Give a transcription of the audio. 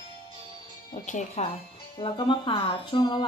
โอเคค่ะ เราก็มาผ่าช่วงระหว่าง